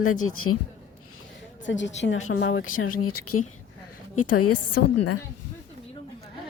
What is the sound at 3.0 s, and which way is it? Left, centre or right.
A woman's voice, left.